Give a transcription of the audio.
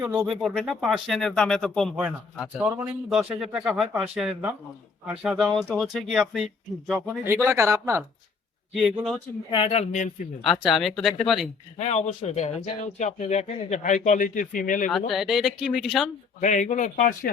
লোভে পড়বেন না, পার্সিয়ানের দাম এত কম হয় না। সর্বনিম্ন 10,000 টাকা হয় পার্সিয়ানের দাম। আর সাধারণত হচ্ছে কি আপনি যখনই এগুলা কার আপনার? জি, এগুলো হচ্ছে adult male female. আচ্ছা, আমি একটু দেখতে পারি? হ্যাঁ অবশ্যই ভাই, এখানে হচ্ছে আপনি দেখেন এই যে হাই কোয়ালিটির ফিমেল এগুলো। আচ্ছা, এটা কি মিউটেশন? ভাই এগুলো পার্সিয়ান।